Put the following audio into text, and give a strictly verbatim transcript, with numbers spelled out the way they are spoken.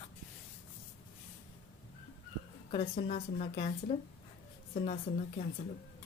ఇక్కడ సున్నా సున్నా క్యాన్సిల్, సున్నా సున్నా క్యాన్సిల్.